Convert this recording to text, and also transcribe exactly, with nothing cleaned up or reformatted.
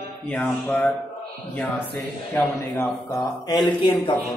यहाँ पर, यहाँ से क्या बनेगा आपका एल्केन का।